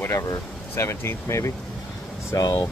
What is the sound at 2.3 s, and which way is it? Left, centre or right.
Speech, left.